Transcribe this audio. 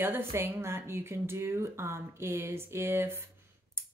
The other thing that you can do is if